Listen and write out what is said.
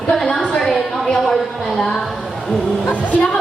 Ikaw na lang, Sir Ed. Ang i-award mo na lang.